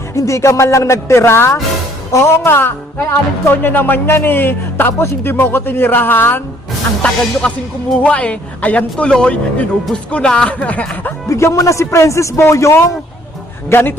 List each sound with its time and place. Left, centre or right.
0.1 s a man's voice: left
7.4 s speech: centre
11.3 s a man's voice: left
13.7 s speech: left